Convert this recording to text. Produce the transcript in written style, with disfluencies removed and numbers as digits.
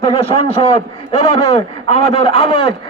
থেকে সংসদ, এভাবে আমাদের আবেগ।